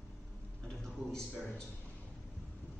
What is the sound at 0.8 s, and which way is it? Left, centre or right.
Speech, centre.